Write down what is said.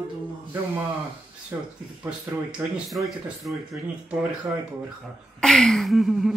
Дома, все, тільки постройки. Одні стройки та стройки, одні поверха і поверха.